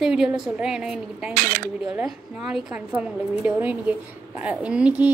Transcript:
வீடியோவில் சொல்கிறேன். ஏன்னா இன்றைக்கி டைம் இல்லை இந்த வீடியோவில். நாளைக்கு கன்ஃபார்ம் உங்களுக்கு வீடியோ வரும். இன்றைக்கி.